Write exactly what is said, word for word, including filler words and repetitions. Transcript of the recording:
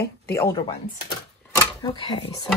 The older ones. Okay, so